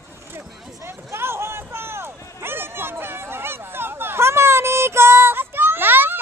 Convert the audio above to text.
Let's go, Horned Frogs! Get in there, team, and hit somebody. Come on, Eagles! Let's go!